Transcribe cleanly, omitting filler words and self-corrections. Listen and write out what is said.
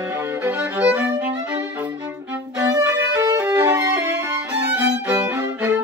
(no speech)